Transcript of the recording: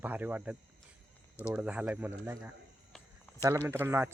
भारी वाटत रोड झालाय म्हणून नाही का. चला मित्रांनो.